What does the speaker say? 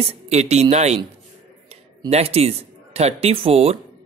89. Next is 34.